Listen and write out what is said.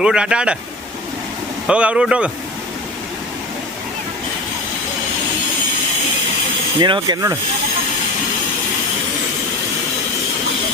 Root ಆಟ ಆಡ, ಹೋಗ ಅವ್ರ ರೂಟ್ ಹೋಗ. ನೀನು ಹೋಗ್ತೇನೆ ನೋಡು.